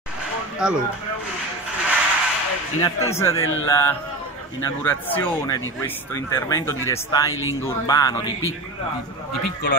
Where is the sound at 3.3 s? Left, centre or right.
Left.